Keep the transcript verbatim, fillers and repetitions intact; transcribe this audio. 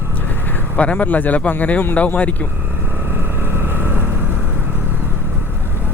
പറയാൻ പറ്റില്ല, ചിലപ്പോൾ അങ്ങനെയും ഉണ്ടാവുമായിരിക്കും.